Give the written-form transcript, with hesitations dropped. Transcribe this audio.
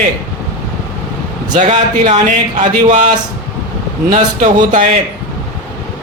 जगातील अनेक अधिवास नष्ट होत आहेत.